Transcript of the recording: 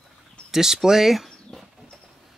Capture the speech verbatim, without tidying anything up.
Display.